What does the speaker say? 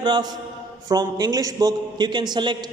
Paragraph from English book, you can select.